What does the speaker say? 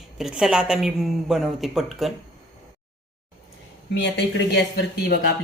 तर चला, आता मी बनवते पटकन. मी आता इकडे गॅसवरती बघा आपली.